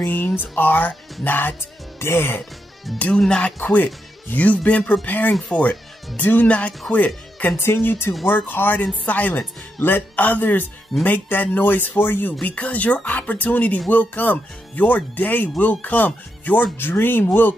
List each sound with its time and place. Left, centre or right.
0.0 s speech: left
2.0 s speech: left
3.3 s speech: left
3.5 s speech: left
5.5 s speech: left
7.5 s speech: left
8.5 s speech: left
9.4 s speech: left
10.1 s speech: left
12.4 s speech: left
16.7 s speech: left